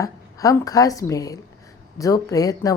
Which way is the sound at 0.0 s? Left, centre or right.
Centre.